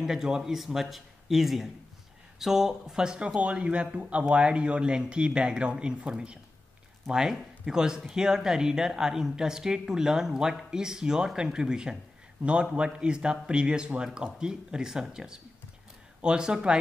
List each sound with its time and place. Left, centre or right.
0.0 s speech: centre
3.3 s speech: right